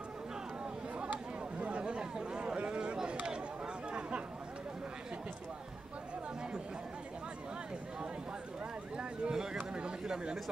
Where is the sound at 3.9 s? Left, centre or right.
Right.